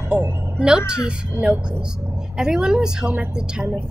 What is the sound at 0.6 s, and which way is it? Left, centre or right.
A woman's voice, centre.